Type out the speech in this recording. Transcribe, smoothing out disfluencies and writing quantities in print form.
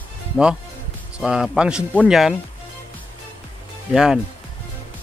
No? So, function po niyan, yan.